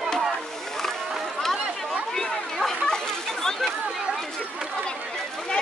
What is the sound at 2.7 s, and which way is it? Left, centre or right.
Chatter, centre.